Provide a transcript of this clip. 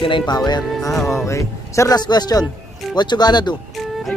Power. Ah, okay. Sir, last question. What you gonna do?